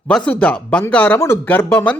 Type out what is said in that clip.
వసుధ బంగారమును గర్భమందు.